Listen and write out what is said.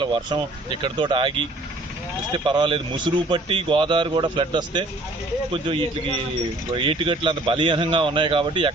వర్షం ఇక్కడితో ఆగి వస్తే పర్వాలేదు. ముసురు పట్టి గోదావరి కూడా ఫ్లడ్ వస్తే కొంచెం వీటికి ఏటిగట్లు అంత బలహీనంగా ఉన్నాయి కాబట్టి.